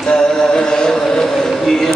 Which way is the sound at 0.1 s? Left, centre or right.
Centre.